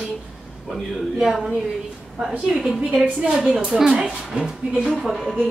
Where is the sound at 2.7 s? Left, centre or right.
Right.